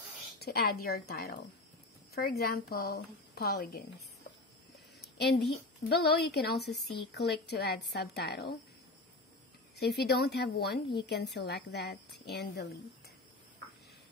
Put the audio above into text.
to add your title. For example, polygons. And below you can also see click to add subtitle. So if you don't have one, you can select that and delete.